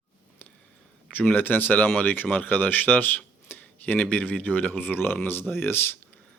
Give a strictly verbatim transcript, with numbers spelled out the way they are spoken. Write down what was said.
Cümleten selamun aleyküm arkadaşlar. Yeni bir video ile huzurlarınızdayız.